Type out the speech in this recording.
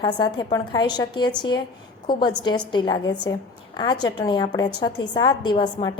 સાથે પણ ખાઈ શકીએ છીએ. ખૂબ જ ટેસ્ટી લાગે છે. આ ચટણી આપણે 6થી 7 દિવસ માટે.